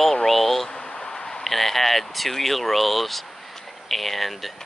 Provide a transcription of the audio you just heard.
Roll, and I had 2 eel rolls, and